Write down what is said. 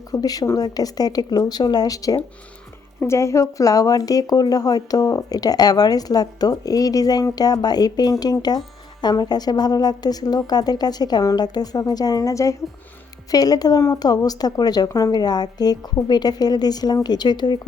খুবই সুন্দর একটা অ্যাস্থেটিক লুক চলে আসছে। যাই হোক, ফ্লাওয়ার দিয়ে করলে হয়তো এটা অ্যাভারেজ লাগতো। এই ডিজাইনটা বা এই পেন্টিংটা আমার কাছে ভালো লাগতেছিল, কাদের কাছে কেমন লাগতেছে আমি জানি না। যাই হোক, ফেলে দেওয়ার মতো অবস্থা করে যখন আমি রাগে খুব এটা ফেলে দিয়েছিলাম, কিছুই তৈরি।